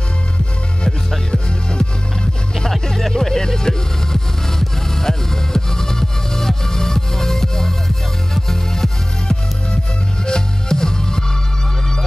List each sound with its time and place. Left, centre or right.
1.3 s music: centre
2.9 s music: centre